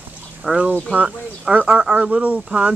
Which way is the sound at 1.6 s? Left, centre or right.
Centre.